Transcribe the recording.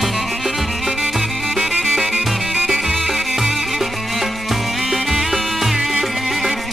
(no speech)